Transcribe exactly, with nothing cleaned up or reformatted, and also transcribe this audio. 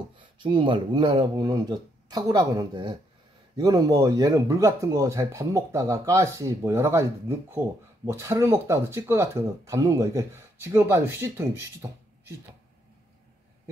중국말로. 우리나라 보면은 저 타구라고 하는데, 이거는 뭐 얘는 물 같은 거 잘 밥 먹다가 가시 뭐 여러 가지 넣고 뭐 차를 먹다가도 찌꺼기 같은 거 담는 거예요. 그러니까 지금 봐도 휴지통이죠. 휴지통, 휴지통.